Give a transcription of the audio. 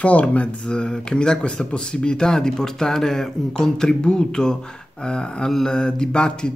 Formez, che mi dà questa possibilità di portare un contributo al dibattito.